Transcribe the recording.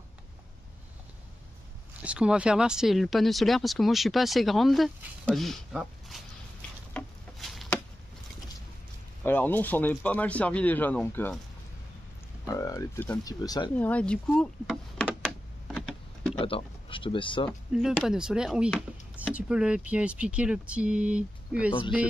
Ce qu'on va faire voir, c'est le panneau solaire, parce que moi je suis pas assez grande. Vas-y, hop. Alors nous, on s'en est pas mal servi déjà, donc voilà, elle est peut-être un petit peu sale. Ouais, du coup. Attends, je te baisse ça. Le panneau solaire, oui. Si tu peux puis expliquer le petit USB.